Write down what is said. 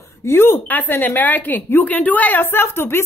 You, as an American, you can do it yourself to be.